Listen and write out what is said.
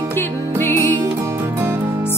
Give me.